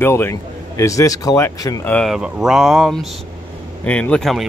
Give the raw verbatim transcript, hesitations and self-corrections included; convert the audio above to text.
Building is this collection of ROMs, and look how many